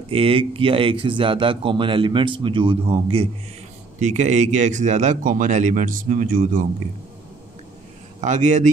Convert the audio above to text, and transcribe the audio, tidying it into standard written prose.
एक या एक से ज़्यादा कॉमन एलिमेंट्स मौजूद होंगे, ठीक है, एक या एक से ज़्यादा कॉमन एलिमेंट्स उसमें मौजूद होंगे। आगे।